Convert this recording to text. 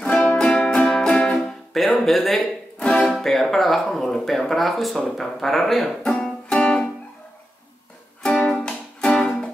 Pero en vez de pegar para abajo, no le pegan para abajo y solo le pegan para arriba.